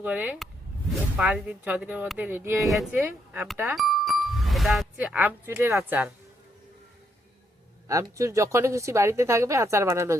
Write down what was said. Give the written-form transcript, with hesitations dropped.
করে 5 দিন 6 দিনের মধ্যে রেডি হয়ে গেছে আমটা। এটা হচ্ছে আমচুরের আচার। আমচুর যখনই খুশি বাড়িতে থাকবে আচার বানানো।